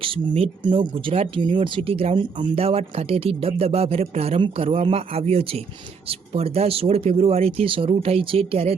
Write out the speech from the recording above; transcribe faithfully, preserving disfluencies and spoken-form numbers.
મીટનો Gujarat university ground, Ahmedabad ખાતેથી દબદબાભેર પ્રારંભ કરવામાં આવ્યો છે. સ્પર્ધા સોળ ફેબ્રુઆરીથી શરૂ થઈ છે ત્યારે.